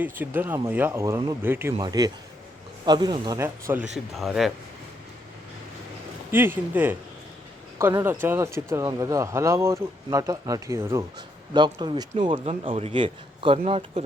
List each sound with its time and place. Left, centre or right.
0.0 s speech: centre
3.9 s speech: centre
6.3 s speech: centre; by 14.0 s right